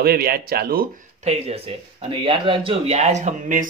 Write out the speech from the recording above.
હવે વ્યાજ ચાલુ થઈ જશે. અને યાદ રાખજો, વ્યાજ હંમેશા